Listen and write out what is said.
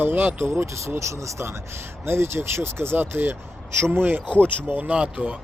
Халва, то в роті солодше не стане. Навіть якщо сказати, що ми хочемо у НАТО.